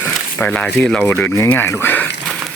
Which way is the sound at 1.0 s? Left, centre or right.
Centre.